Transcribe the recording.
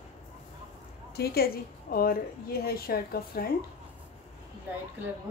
ठीक है जी। और ये है शर्ट का front, light colour.